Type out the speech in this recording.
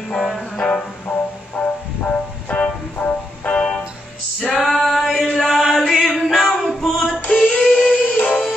Sa ilalim ng puti.